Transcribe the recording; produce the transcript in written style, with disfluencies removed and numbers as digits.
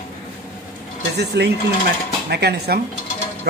This is linking mechanism.